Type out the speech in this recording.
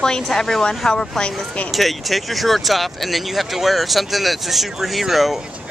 Explain to everyone how we're playing this game. Okay, you take your shorts off, and then you have to wear something that's a superhero.